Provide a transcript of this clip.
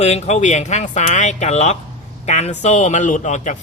ปืนเขาเหวี่ยงข้างซ้ายกับล็อกกันโซ่มันหลุดออกจาก